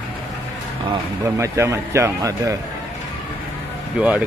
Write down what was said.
Bermacam-macam ada jual.